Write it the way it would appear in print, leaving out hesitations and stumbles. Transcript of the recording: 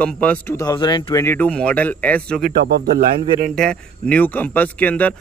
Compass 2022 model S जो कि top of the line variant है न्यू कंपास के अंदर।